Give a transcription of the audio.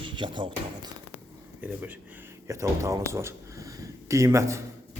Yataq otağıdır. Belə bir yataq otağımız var. Qiymət.